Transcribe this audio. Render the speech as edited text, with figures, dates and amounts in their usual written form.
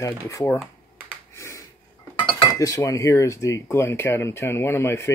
Had before. This one here is the Glencadam 10, one of my